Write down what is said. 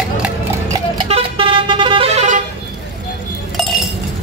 (no speech)